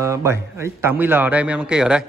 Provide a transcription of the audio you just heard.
7X80L đây em kê ở đây.